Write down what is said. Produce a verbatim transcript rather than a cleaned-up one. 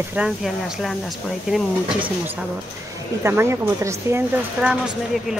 Francia, en las Landas, por ahí tiene muchísimo sabor. Y tamaño como trescientos gramos, medio kilo.